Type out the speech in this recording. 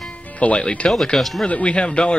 Politely tell the customer that we have dollar